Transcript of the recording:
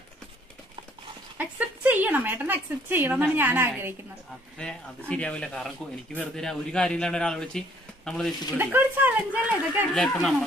Accept ചെയ്യണം ഏട്ടൻ, accept ചെയ്യണം എന്നാണ് ഞാൻ ആഗ്രഹിക്കുന്നത്. അത് ശരിയാവില്ല. കാരണം എനിക്ക് വെറുതെ ഒരു കാര്യമില്ലാണ്ട് ഒരാളെ വിളിച്ച് നമ്മൾ ദേഷ്യപ്പെടില്ല. ഇതൊക്കെ ഒരു ചലഞ്ച് അല്ലേ? ഇതൊക്കെ ഇല്ല, ഇപ്പൊ.